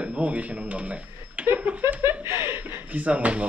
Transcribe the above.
누워 계시는 건네. 비싼 건가?